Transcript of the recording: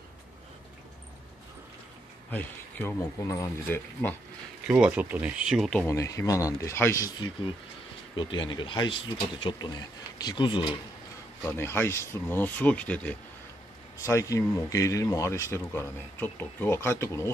はい、今日もこんな感じで、まあ、今日はちょっとね、仕事もね、暇なんで、排出行く予定やねんけど、排出かってちょっとね、木くずがね、排出ものすごい来てて、最近もう受け入れもあれしてるからね、ちょっと今日は帰ってくるの。